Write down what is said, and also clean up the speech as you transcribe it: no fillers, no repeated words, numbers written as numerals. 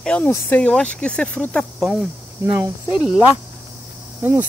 Eu não sei, eu acho que isso é fruta-pão. Não, sei lá. Eu não